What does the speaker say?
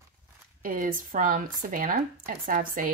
Is from Savannah at SavSave.